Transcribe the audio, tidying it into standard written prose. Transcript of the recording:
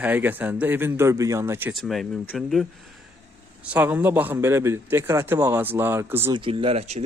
Həqiqətən də evin dörd bir yanına keçmək mümkündür. Sağında baxın belə bir dekorativ ağaclar, qızıl güllər əkilib.